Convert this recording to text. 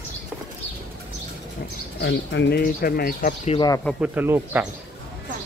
อันนี้ใช่ไหมครับที่ว่าพระพุทธรูปเก่า ค่ะ